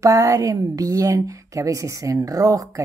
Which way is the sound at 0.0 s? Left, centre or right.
Right.